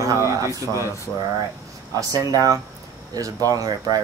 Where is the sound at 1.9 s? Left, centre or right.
Right.